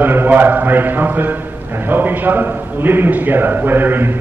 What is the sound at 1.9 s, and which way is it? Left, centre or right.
A man's voice, right.